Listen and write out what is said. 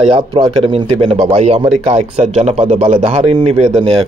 යාත්‍රා කරමින් තිබෙන බවයි ඇමරිකා එක්සත් ජනපද බලධාරීන් නිවේදනය.